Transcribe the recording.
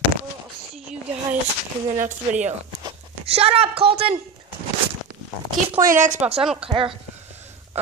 Well, I'll see you guys in the next video. Shut up, Colton! Keep playing Xbox, I don't care.